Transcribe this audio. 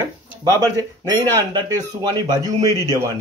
બરાબર છે ને? એના અંદર તે સુવાની ભાજી ઉમેરી દેવાની.